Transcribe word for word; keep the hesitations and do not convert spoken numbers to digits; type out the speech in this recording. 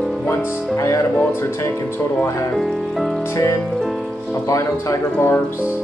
Once I add them all to the tank, in total I have ten albino tiger barbs.